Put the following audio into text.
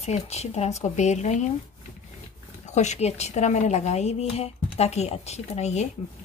इसे अच्छी तरह इसको बेल रही हूँ। खुश्की अच्छी तरह मैंने लगाई हुई है ताकि अच्छी तरह ये।